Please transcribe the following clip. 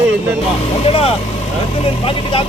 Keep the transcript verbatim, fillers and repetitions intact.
ಕನ್ನಡ ನಿನ್ನ ಪಾಕೆಟ್ಗೆ.